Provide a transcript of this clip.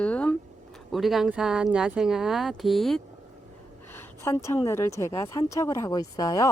지금 우리강산 야생화 뒷 산책로를 제가 산책을 하고 있어요.